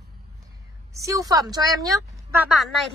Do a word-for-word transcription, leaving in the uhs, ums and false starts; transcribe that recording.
Siêu phẩm cho em nhé. Và bản này.